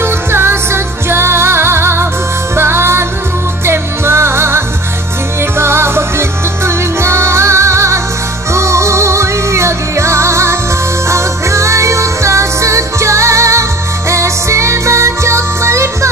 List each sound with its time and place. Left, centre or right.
0.0 s music: right